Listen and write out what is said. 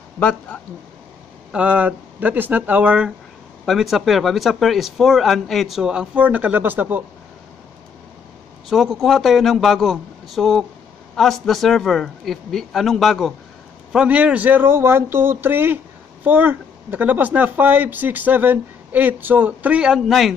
But that is not our Pamitsa pair. Pamitsa pair is 4 and 8. So ang 4 nakalabas na po. So kukuha tayo ng bago. So ask the server if anong bago. From here 0, 1, 2, 3, 4, nakalabas na 5, 6, 7, 8. So 3 and 9.